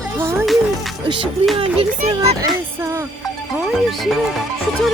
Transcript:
Hayır, ışıklı yerleri sever Elsa. Hayır Şira, şu